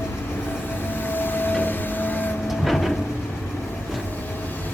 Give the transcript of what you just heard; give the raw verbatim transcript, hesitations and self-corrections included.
(no speech)